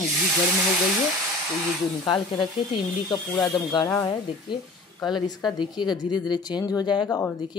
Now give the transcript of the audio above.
घी गर्म हो गई है। तो ये जो निकाल के रखे थे इमली का पूरा एकदम गाढ़ा है, देखिए कलर इसका देखिएगा धीरे धीरे चेंज हो जाएगा। और देखिए।